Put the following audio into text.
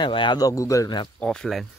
ભાઈ, આ તો Google map offline.